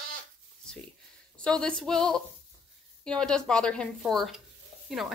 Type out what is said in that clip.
Sweetie. So this will, you know, it does bother him for, you know, a